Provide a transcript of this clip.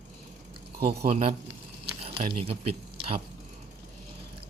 Coconut อะไรนี่ก็ปิดทับ